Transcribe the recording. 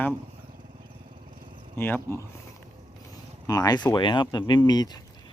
ครับ นี่ครับ หมายสวยนะครับ แต่ไม่มี